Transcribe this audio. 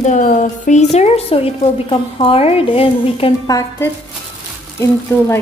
The freezer so it will become hard and we can pack it into